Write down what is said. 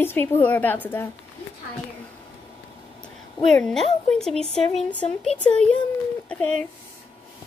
These people who are about to die. I'm tired. We're now going to be serving some pizza. Yum. Okay.